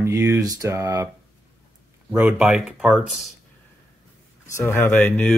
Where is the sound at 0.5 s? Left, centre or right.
Right.